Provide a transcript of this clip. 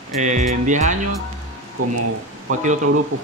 En 10 años, como cualquier otro grupo.